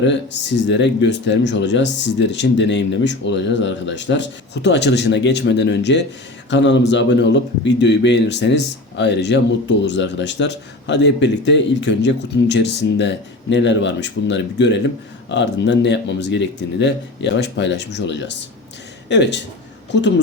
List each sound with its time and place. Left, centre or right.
0.7 s speech: left